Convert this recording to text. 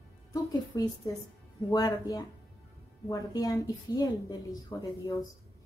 Tú que fuiste guardián y fiel del Hijo de Dios.